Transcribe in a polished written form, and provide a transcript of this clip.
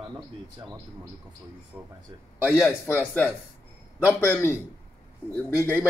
I not be say I want to money come for you for myself. Oh yes, for yourself. Don't pay me. Big.